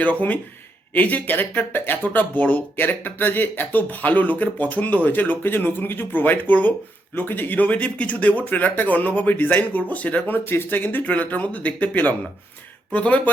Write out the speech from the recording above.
এরকমই। এই যে ক্যারেক্টারটা এতটা বড়, ক্যারেক্টারটা যে এত ভালো লোকের পছন্দ হয়েছে, লোককে যে নতুন কিছু প্রোভাইড করব, লোককে যে ইনোভেটিভ কিছু দেবো, ট্রেলারটাকে অন্যভাবে ডিজাইন করবো, সেটার কোনো চেষ্টা কিন্তু ট্রেলারটার মধ্যে দেখতে পেলাম না। প্রথমে।